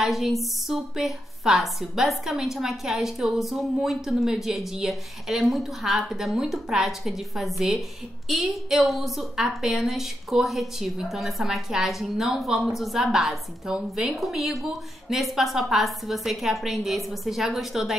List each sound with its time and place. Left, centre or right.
0.0 s a woman's voice: centre